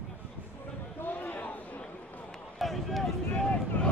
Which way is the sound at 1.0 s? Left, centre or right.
Left.